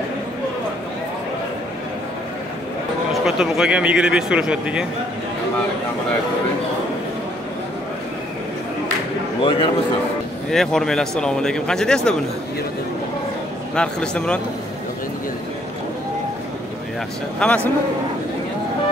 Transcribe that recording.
Shu katta buqaga ham 25 so'rashyapti ekan. Blogermisiz? Hormanglar, assalomu alaykum. Qancha deyapsizlar buni? Narx qilishdi bironta? Yo'q, endi keldi. Yaxshi. Hammasimi?